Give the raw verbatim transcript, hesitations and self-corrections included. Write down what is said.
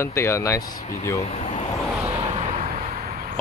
Take a nice video.